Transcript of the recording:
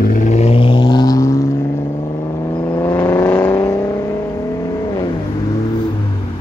(no speech)